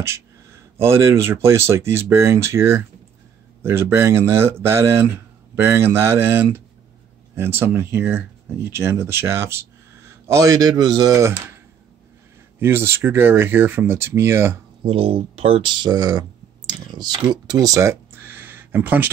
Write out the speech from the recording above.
All I did was replace like these bearings here. There's a bearing in that end, bearing in that end, and some in here at each end of the shafts. All you did was use the screwdriver here from the Tamiya little parts tool set and punched.